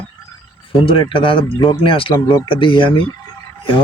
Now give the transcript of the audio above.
সুন্দর একটা দাদা ব্লগ নিয়ে আসলাম, ব্লগটা দিয়ে আমি।